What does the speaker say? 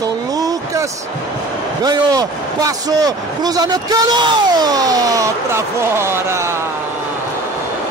Lucas ganhou, passou, cruzamento, Cano! Pra fora!